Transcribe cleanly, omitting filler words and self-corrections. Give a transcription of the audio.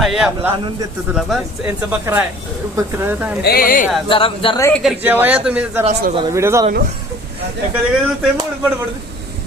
आहे आपला. आणून देतो तुला बस. यांचं बकरा आहे. बकरा. ए, ए, जरा जरा हे कर. जेव्हा या तुम्ही जरा असला झाला व्हिडिओ झाला ना, कधी कधी ते बडबड.